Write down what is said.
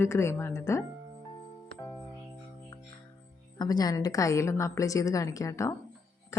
ക്രീമാണിത്. അപ്പോൾ ഞാൻ എന്റെ കയ്യിലൊന്ന് അപ്ലൈ ചെയ്ത് കാണിക്കാം കേട്ടോ.